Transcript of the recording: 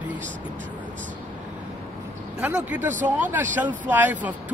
Days intervals. Nanoketazone has shelf life of